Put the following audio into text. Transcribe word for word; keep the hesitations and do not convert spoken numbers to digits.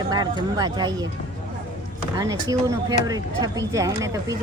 બહાર જમવા જઈએ અને શિવનું ફેવરેટ છે પીઝા, એને તો પીઝા.